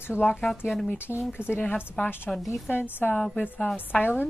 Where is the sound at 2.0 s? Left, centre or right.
Left.